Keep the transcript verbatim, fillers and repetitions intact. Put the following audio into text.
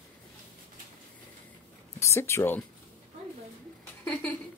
Six-year-old.